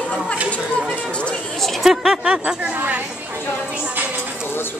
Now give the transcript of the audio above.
Why did you go over there to take? Turn around.